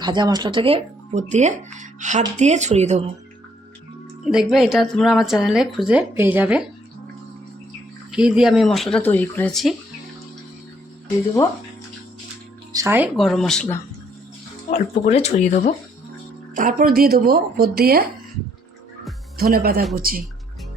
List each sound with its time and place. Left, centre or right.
0.0 s speech: centre
4.3 s speech: centre
8.1 s speech: centre
12.7 s speech: centre
14.7 s speech: left
16.6 s a woman's voice: right
19.4 s a woman's voice: right